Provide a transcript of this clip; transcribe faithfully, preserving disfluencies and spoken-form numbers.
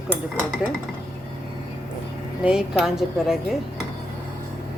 கொஞ்சம் போட்டு நெய் காஞ்ச பிறகு.